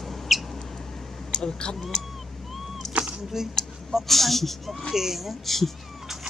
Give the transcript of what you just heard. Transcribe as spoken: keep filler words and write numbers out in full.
អឺខំទៅ បកអញបកគេញ៉ា។